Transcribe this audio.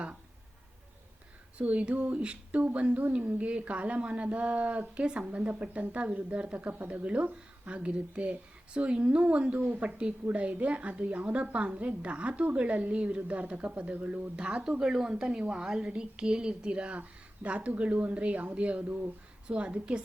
So ಇದು ಇಷ್ಟು ಬಂದು ನಿಮಗೆ ಕಾಲಮಾನದಕ್ಕೆ ಸಂಬಂಧಪಟ್ಟಂಥ ವಿರುದ್ಧಾರ್ಥಕ ಪದಗಳು ಆಗಿರುತ್ತೆ. ಸೊ ಇನ್ನೂ ಒಂದು ಪಟ್ಟಿ ಕೂಡ ಇದೆ, ಅದು ಯಾವುದಪ್ಪ ಅಂದರೆ ಧಾತುಗಳಲ್ಲಿ ವಿರುದ್ಧಾರ್ಥಕ ಪದಗಳು. ಧಾತುಗಳು ಅಂತ ನೀವು ಆಲ್ರೆಡಿ ಕೇಳಿರ್ತೀರ. ಧಾತುಗಳು ಅಂದರೆ ಯಾವುದು ಯಾವುದು? ಸೊ ಅದಕ್ಕೆ.